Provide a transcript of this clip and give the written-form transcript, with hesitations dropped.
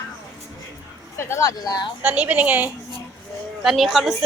สวยตลอดอยู่แล้ว ตอนนี้เป็นยังไง ตอนนี้ความรู้สึก